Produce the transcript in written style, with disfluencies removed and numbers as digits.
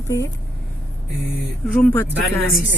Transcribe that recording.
Bey'e? Rum Patrikhanesi.